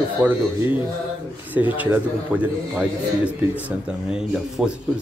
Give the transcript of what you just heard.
Fora do Rio, que seja tirado com o poder do Pai, do Filho e do Espírito Santo, amém. Da força do